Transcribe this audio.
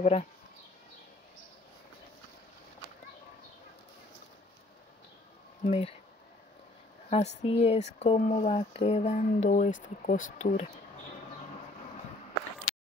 Miren, así es como va quedando esta costura.